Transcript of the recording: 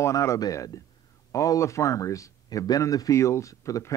Out of bed. All the farmers have been in the fields for the past.